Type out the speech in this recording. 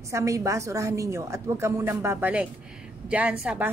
Sa may basurahan ninyo at huwag ka munang babalik dyan sa